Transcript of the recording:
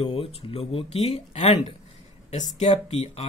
लोगों की, and escape की।